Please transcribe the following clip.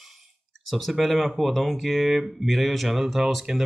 सबसे पहले मैं आपको बताऊं कि मेरा जो चैनल था उसके अंदर।